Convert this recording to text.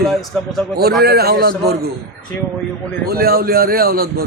ইসলাম প্রচার করতে বাগদাদ থেকে ওলির আওলাদ এসেছিল, বর্গ। সে ওই অলির অলি আউলিয়ারে আওলাদ বর্গ।